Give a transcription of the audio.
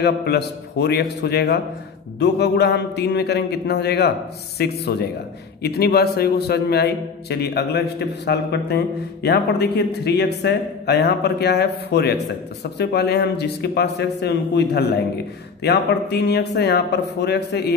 Plus 4x हो जाएगा। 2 का गुणा हम 3 में करेंगे कितना हो जाएगा, 6 हो जाएगा। इतनी बात सभी को समझ में आई। चलिए अगला स्टेप सॉल्व करते हैं। यहाँ पर देखिए 3x है और यहाँ पर क्या है, 4x है। तो सबसे पहले हम जिसके पास x है उनको इधर लाएंगे। तो यहाँ पर 3x है, यहाँ पर 4x है।